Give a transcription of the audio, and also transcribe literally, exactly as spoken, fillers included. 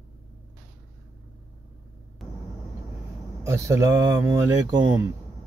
अस्सलामुअलैकुम।